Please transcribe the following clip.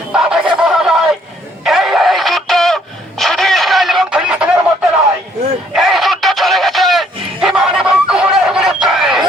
তা থেকে বোঝা যায় এই যুদ্ধ শুধু ইসরায়েল এবং ফিলিস্তিনের মধ্যে নয়, এই যুদ্ধ চলে গেছে ইমান এবং কুফরের বিরুদ্ধে।